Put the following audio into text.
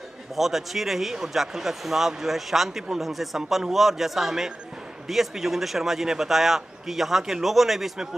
बहुत अच्छी रही और जाखल का चुनाव जो है शांतिपूर्ण ढंग से संपन्न हुआ। और जैसा हमें डीएसपी जोगिंदर शर्मा जी ने बताया कि यहाँ के लोगों ने भी इसमें।